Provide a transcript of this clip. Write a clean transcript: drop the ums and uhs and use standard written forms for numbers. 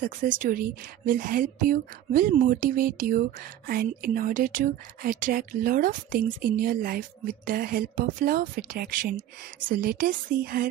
Success story will help you, will motivate you, and in order to attract lot of things in your life with the help of law of attraction. So let us see her.